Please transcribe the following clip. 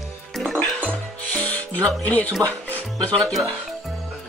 Gila, ini sumpah pedas banget gila.